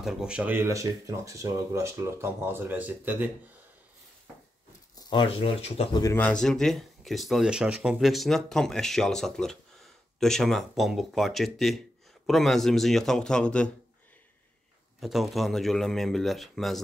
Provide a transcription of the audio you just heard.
Qovşağı yerləşir. Bütün aksesuarlar quraşdırılır, tam hazır vəziyyətdədir. Orijinal iki otaqlı bir mənzildir. Kristal yaşayış kompleksinə tam əşyalı satılır. Döşəmə bambuq parketdir. Bura mənzilimizin yataq otağıdır. Yataq otağında görülən mebellər mənzil.